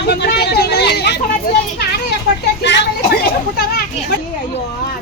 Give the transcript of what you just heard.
ಅಯ್ಯೋ.